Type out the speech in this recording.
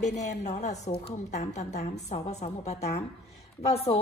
Bên em đó là số 0888 636 138 và số.